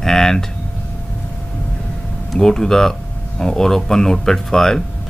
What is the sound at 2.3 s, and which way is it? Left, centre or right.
Speech, centre.